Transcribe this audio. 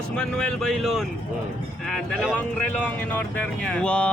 Manuel Bailon. Dalawang relo ang in-order niya. Wow.